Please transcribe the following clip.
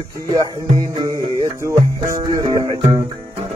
يا حنيني توحشت ريحتك.